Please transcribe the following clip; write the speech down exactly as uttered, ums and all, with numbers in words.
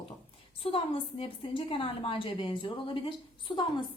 Su damlasının yapısı ince kenarlı merceğe benziyor olabilir. Su damlası